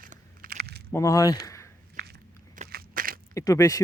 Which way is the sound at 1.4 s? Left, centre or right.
Centre.